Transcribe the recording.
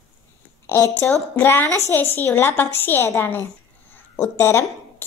ഏറ്റവും ഘ്രാണശേഷിയുള്ള പക്ഷി ഏതാണ്? ഉത്തരം.